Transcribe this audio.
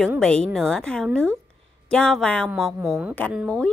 Chuẩn bị nửa thau nước, cho vào một muỗng canh muối.